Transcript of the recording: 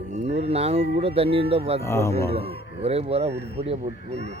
300 400 கூட தண்ணி இருந்தால் பார்த்து ஒரே போகிறா உருப்படியாக போட்டு போடணும்.